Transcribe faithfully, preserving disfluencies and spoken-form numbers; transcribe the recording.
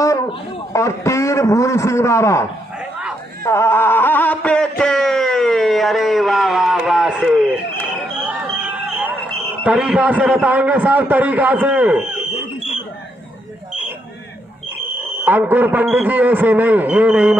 और तीन भूरी सिंह बाबा। बेटे अरे वाह वाह वाह से तरीका से बताएंगे साहब, तरीका से। अंकुर पंडित जी ऐसे नहीं, ये नहीं।